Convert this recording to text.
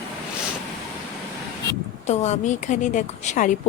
তো আমি এখানে দেখো শাড়ি।